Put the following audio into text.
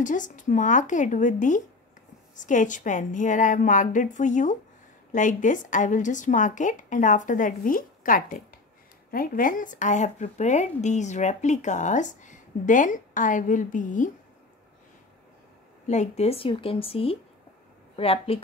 Just mark it with the sketch pen. Here I have marked it for you like this. I will just mark it and after that we cut it. Right? Once I have prepared these replicas, then I will be like this. You can see replica.